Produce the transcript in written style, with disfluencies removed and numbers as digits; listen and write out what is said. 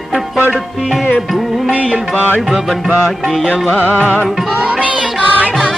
கட்டுப்படுத்தியே பூமியில் வாழ்பவன் பாக்கியவான். பூமியில் வாழ்பவன்.